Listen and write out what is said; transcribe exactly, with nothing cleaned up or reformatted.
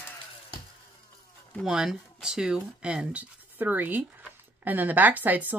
One, two, and three. And then the back side still